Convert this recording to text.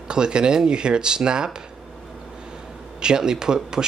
Click it in, you hear it snap. Gently push